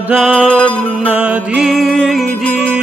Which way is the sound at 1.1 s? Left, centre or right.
Right.